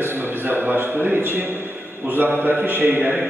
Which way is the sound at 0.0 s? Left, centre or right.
Right.